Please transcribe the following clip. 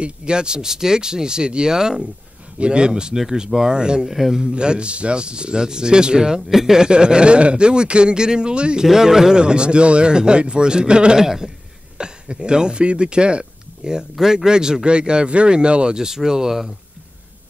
You got some sticks? And he said, yeah. And, We gave him a Snickers bar, and that's history. Yeah. And then we couldn't get him to leave. Can't get rid of him. He's still there. He's waiting for us to get back. Yeah. Don't feed the cat. Yeah, Greg's a great guy. Very mellow, just real.